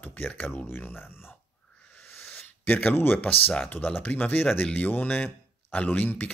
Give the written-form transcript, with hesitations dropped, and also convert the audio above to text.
Pierre Kalulu in un anno. Pierre Kalulu è passato dalla primavera del Lione all'Olympique.